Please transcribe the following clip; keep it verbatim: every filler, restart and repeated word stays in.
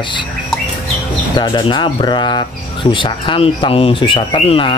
Rada nabrak, susah anteng, susah tenang.